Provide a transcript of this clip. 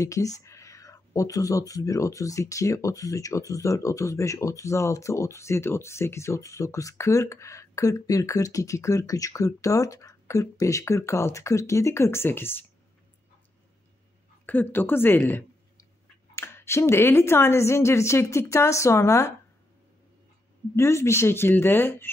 8, 30, 31, 32, 33, 34, 35, 36, 37, 38, 39, 40, 41, 42, 43, 44, 45, 46, 47, 48, 49, 50. Şimdi 50 tane zinciri çektikten sonra düz bir şekilde.